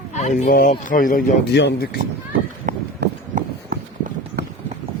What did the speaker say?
Eyvah, Kayra geldi, yandık.